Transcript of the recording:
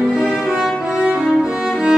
(no speech)